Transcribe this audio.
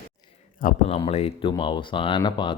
അപ്പോൾ നമ്മൾ ഏറ്റവും അവസാന പാദ.